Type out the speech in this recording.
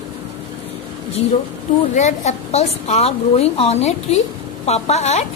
0. Two red apples are growing on a tree. Papa at.